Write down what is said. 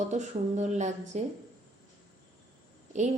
কত সুন্দর লাগছে। এই।